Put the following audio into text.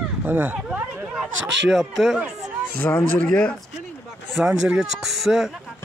Mana chiqishyapti. Zanjirga chiqishsa.